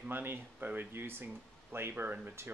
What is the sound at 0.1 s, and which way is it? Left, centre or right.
Speech, right.